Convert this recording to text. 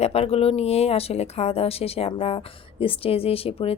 ব্যাপারগুলো নিয়েই আসলে খাওয়া দাওয়া শেষে আমরা স্টেজে এসে পড়ে।